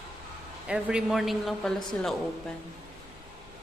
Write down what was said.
Every morning lang pala sila open.